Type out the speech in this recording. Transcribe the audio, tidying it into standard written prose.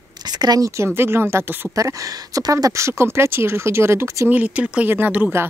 Z kranikiem wygląda to super. Co prawda przy komplecie, jeżeli chodzi o redukcję, mieli tylko jedna druga.